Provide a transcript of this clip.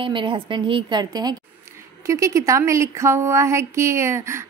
मेरे हस्बैंड ही करते हैं, क्योंकि किताब में लिखा हुआ है कि।